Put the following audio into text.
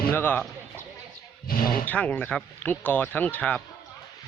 แล้วก็ ของช่างนะครับ ทั้งก่อทั้งฉาบ